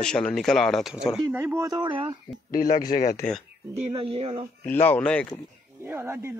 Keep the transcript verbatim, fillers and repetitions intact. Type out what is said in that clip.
माशाल्लाह निकल आ रहा थोड़ा थोड़ा। ढीला ही बहुत हो रहा। ढीला किसे कहते हैं? ढीला ये वाला। लाओ ना एक। ये वाला ढीला।